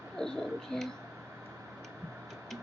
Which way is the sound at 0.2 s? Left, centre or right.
Centre.